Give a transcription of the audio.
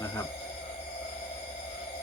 นะครับ